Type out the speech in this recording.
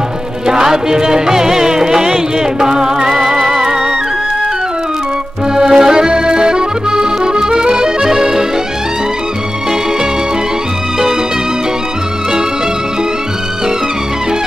याद रहे ये बात।